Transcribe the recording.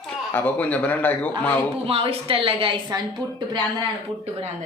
അപ്പൊ കുഞ്ഞപ്പൻ ഉണ്ടാക്കി ഉപ്മാവ്. ഉപ്പുമാവ് ഇഷ്ടല്ല ഗൈസ്, അവൻ പുട്ടുഭ്രാന്തനാണ്, പുട്ടുഭ്രാന്തൻ.